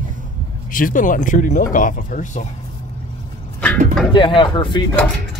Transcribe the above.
She's been letting Trudy milk off of her, so I can't have her feeding up.